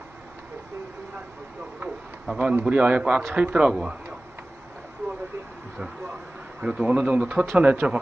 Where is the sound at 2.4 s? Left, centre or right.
Centre.